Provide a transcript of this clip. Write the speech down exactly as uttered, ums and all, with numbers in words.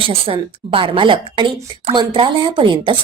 प्रशासन, बारमालक आणि मंत्रालयापर्यंत.